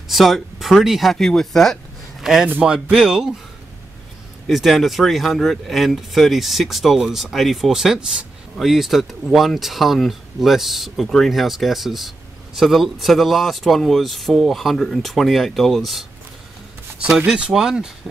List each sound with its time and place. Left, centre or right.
0.1 s speech: centre
1.1 s speech: centre
2.3 s speech: centre
4.5 s speech: centre
17.4 s speech: centre